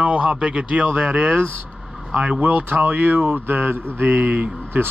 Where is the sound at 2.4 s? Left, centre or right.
Right.